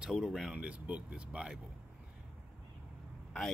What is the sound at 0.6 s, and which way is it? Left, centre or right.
Speech, right.